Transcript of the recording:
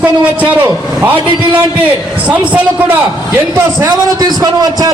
వచ్చారు. ఆర్డిటి లాంటి సంస్థలు కూడా ఎంతో సేవను తీసుకొని వచ్చారు.